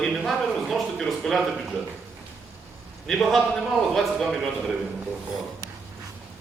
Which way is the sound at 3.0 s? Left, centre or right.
Centre.